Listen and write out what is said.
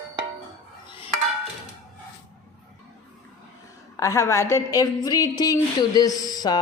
I have added everything to this